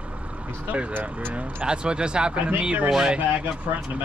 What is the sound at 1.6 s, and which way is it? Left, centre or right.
Speech, right.